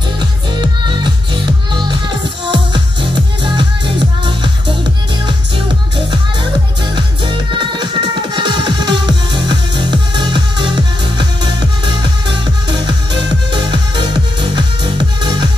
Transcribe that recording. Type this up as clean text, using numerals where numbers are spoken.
Too good tonight. I'm all out of salt. Tears are running dry. Won't give you what you want, 'cause I look way too good tonight.